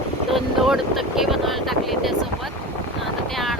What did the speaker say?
दोन लोड तक्के बनवायला टाकले त्यासोबत. आता ते.